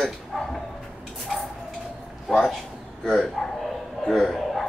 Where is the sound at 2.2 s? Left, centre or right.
Centre.